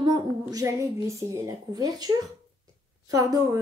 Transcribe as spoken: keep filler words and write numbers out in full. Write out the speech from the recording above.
Au moment où j'allais lui essayer la couverture, enfin non,